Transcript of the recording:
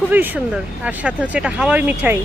খুবই সুন্দর। আর সাথে হচ্ছে এটা হাওয়াই মিঠাই।